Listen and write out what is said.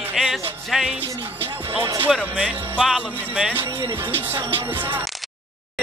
S James on Twitter, man. Follow me, man.